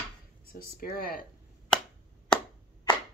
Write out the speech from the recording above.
So Spirit,